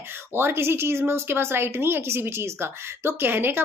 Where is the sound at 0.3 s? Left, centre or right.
Right.